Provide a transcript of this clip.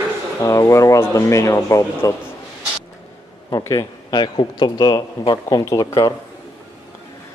Where was the menu about that? Okay, I hooked up the vacuum to the car.